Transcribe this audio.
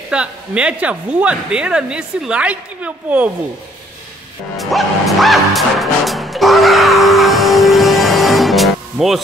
Mete a voadeira nesse like, meu povo. Moço.